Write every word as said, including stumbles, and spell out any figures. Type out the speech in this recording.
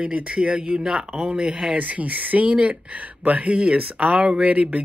To tell you, not only has he seen it, but he is already beginning.